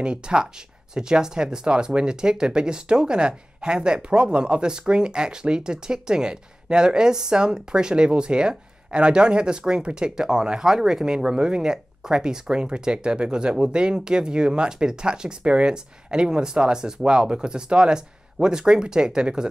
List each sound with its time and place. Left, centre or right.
0.0 s speech: right